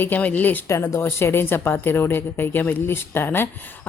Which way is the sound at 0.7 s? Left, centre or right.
Left.